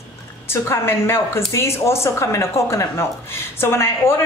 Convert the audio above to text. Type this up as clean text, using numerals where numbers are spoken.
to come in milk, because these also come in a coconut milk. So when I ordered